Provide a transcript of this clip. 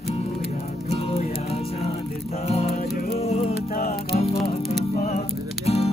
खोया चांद था जो था खफा खफा।